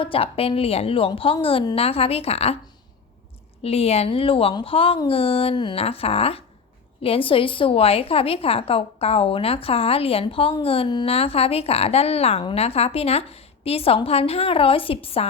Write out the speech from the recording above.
จะเป็นเหรียญหลวงพ่อเงินนะคะพี่ขา เหรียญหลวงพ่อเงินนะคะ เหรียญสวยๆค่ะพี่ขาเก่าๆนะคะ เหรียญพ่อเงินนะคะพี่ขาด้านหลังนะคะพี่นะปี 2513